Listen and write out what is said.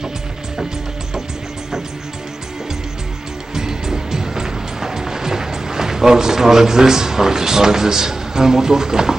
Բարև ձեզ, բարև ձեզ։ Բարև ձեզ։ Հա, մոտով կա։